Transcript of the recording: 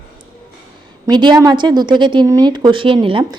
Medium আছে 2 থেকে 3 minute কষিয়ে নিলাম।